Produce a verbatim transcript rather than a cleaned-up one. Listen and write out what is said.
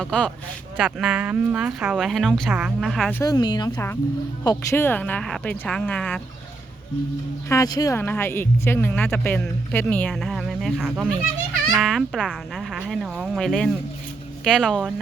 ก็จัดน้ำนะคะไว้ให้น้องช้างนะคะ ซึ่งมีน้องช้างหกเชือกนะคะ เป็นช้างงา ห้าเชือกนะคะ อีกเชือกหนึ่งน่าจะเป็นเพศเมียนะคะแม่แม่ค่ะก็มีน้ำเปล่านะคะ ให้น้องไว้เล่น แก้ร้อน